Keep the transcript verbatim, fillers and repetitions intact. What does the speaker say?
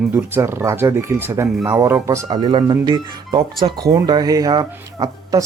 इंदूरचा राजा देखील सध्या नावारूपास आलेला नंदी, टॉपचा खोंड आहे हा. आत्ता.